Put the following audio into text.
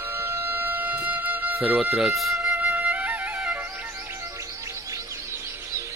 सर्वत्रच.